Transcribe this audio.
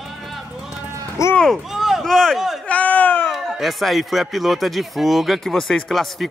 1, 2, 3. Essa aí foi a pilota de fuga que vocês classificaram.